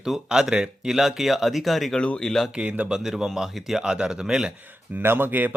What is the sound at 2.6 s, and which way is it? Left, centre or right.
Speech, right.